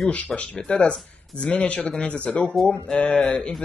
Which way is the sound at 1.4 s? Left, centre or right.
Left.